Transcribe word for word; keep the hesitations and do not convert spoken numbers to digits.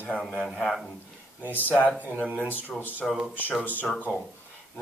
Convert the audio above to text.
Manhattan. And they sat in a minstrel so, show circle.